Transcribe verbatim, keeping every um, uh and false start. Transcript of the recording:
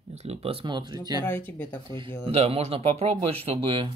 Если вы посмотрите. Ну, пора и тебе такое делать. Да, можно попробовать, чтобы